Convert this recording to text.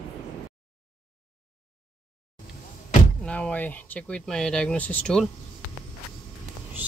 Now I check with my diagnosis tool.